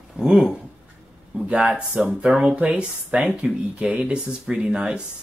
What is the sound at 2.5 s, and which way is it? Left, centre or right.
Speech, right.